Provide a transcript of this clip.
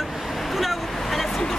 Tout là-haut, à la cime de